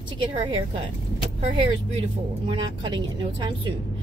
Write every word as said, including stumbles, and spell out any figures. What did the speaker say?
To get her hair cut. Her hair is beautiful, and we're not cutting it no time soon.